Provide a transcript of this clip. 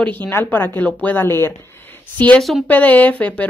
Original para que lo pueda leer. Si es un PDF, pero